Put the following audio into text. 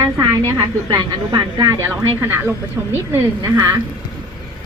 ด้านซ้ายเนี่ยค่ะคือแปลงอนุบาลกล้าเดี๋ยวเราให้คณะลงประชมนิดนึงนะคะ